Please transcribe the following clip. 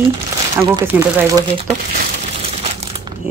Y algo que siempre traigo es esto.